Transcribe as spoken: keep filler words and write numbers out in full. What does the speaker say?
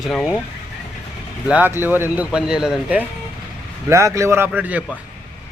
చేసినాము. Black liver ఎందుకు పని చేయలేదంటే, black liver operate చేయపా.